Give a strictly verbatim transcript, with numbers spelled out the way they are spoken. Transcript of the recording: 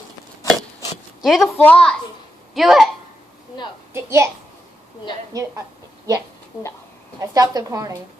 Do the floss. Do it. No. D- yes. No. You, uh, yes. No. I stopped the recording.